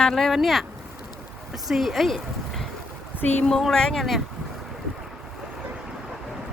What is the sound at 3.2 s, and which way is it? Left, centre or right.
Speech, left.